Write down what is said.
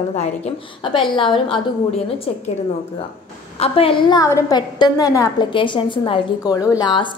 ായിരിക്കും. അപ്പോൾ എല്ലാവരും അതുകൂടിയൊന്ന് ചെക്ക് ചെയ്ത് നോക്കുക. അപ്പോൾ എല്ലാവരും പെട്ടെന്ന് തന്നെ ആപ്ലിക്കേഷൻസ് നൽകിക്കോളൂ. ലാസ്റ്റ്.